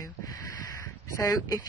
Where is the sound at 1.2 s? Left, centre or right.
Left.